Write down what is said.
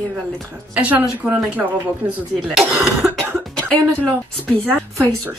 Jeg er veldig trøtt. Jeg skjønner ikke hvordan jeg klarer å våkne så tidlig. Jeg er nødt til å spise, for jeg er sulten.